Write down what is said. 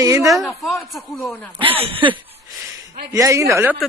Ainda. Culona, forza culona, vai! E ainda, olha o